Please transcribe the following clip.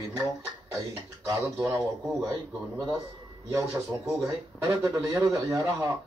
Idmo ay qaadan doonaan. Waan ku ogahay gobonimadaas iyo hawshaas, waan ku ogahay. Wasaaradda dhalinyarada ciyaaraha.